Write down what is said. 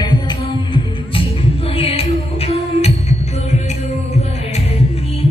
ചിന്മയരൂപം തൊഴുതു വണങ്ങി.